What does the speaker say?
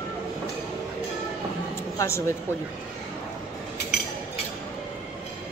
Ухаживает, ходит.